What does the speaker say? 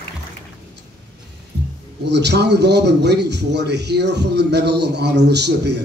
Well, the time we've all been waiting for to hear from the Medal of Honor recipient.